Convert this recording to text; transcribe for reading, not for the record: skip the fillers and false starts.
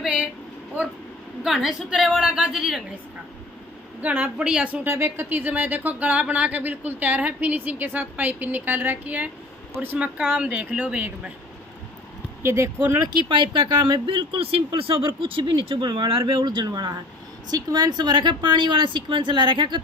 बे। और घणे सुथरे वाला गाजरी रंग है इसका, घणा बढ़िया सूट है बे कती जमा। देखो गला बना के बिल्कुल तैयार है, फिनिशिंग के साथ पाइपिंग निकाल रखी है। और इसमें काम देख लो बे एक बार, ये देखो नलकी पाइप का काम है, बिल्कुल सिंपल सोबर, कुछ भी नहीं चुभण वाला और बे उलझन वाला है। सीक्वेंस वर्क है, पानी वाला सीक्वेंस ला रखा है।